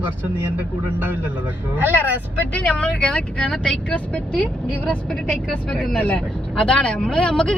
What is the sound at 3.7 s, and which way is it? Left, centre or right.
Speech, left.